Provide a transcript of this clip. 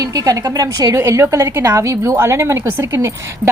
దీనికి కనకాంబరం shade, yellow colour కి నావీ బ్లూ, అలానే మనకి వచ్చరికి.